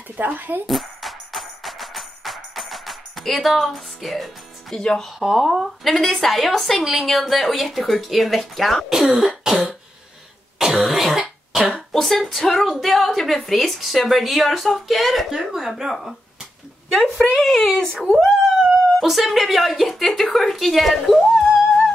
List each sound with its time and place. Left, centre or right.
0.2 s speech: right
0.7 s music: centre
4.7 s speech: centre
5.2 s a woman's voice: centre
9.4 s throat clearing: centre
11.9 s a woman's voice: centre
16.9 s a woman's voice: centre